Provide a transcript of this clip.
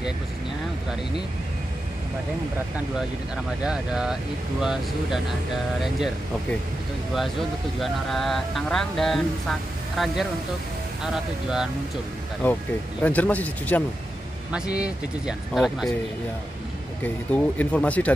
Khususnya untuk hari ini armada yang memberatkan dua unit armada, ada Iguazu dan ada Ranger. Oke. Itu Iguazu untuk tujuan arah Tangerang dan Ranger untuk arah tujuan Muncul. Oke. Ranger masih di cucian, Mas? Masih di cucian, sebentar lagi masuk. Ya. Oke, itu informasi dari